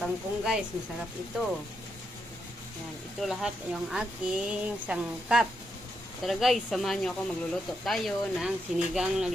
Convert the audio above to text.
Kangkong guys, masarap ito. Yan, ito lahat yung aking sangkap. Tara guys, samahan niyo ako, magluluto tayo ng sinigang na.